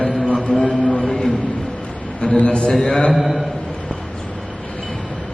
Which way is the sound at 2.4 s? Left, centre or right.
Left.